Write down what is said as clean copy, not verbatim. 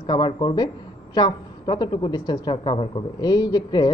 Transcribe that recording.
Cover করবে, trough ততটুকু distance cover করবে। এই যে ক্রেস্ট।